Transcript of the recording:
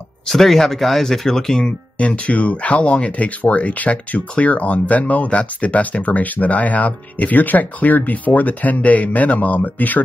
So there you have it, guys. If you're looking into how long it takes for a check to clear on Venmo, that's the best information that I have. If your check cleared before the 10-day minimum, be sure